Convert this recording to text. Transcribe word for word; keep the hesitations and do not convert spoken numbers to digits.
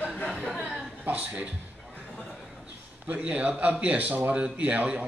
Bushead. But yeah, uh, uh, yeah. So I'd uh, yeah, I,